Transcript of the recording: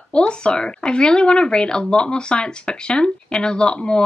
Also, I really want to read a lot more science fiction and a lot more